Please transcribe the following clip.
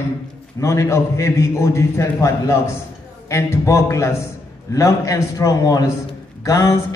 No need of heavy or digital padlocks and burglars, long and strong walls, guns.